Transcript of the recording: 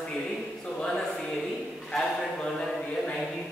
Theory. So Werner's theory, Alfred Werner in the year 19.